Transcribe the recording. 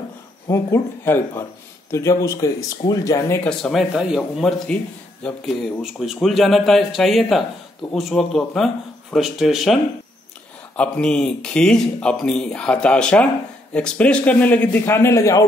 Who could help her. तो जब उसके स्कूल जाने का समय था या उम्र थी जबकि उसको स्कूल जाना चाहिए था, तो उस वक्त वो अपना फ्रस्ट्रेशन, अपनी खीज, अपनी हताशा एक्सप्रेस करने लगी, दिखाने लगी।